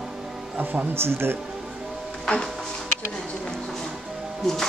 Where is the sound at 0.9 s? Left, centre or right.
Right.